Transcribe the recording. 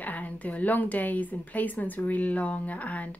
And there were long days and placements were really long, and